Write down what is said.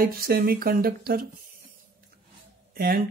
Semiconductor, N.